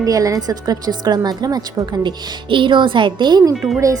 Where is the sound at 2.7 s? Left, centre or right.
Right.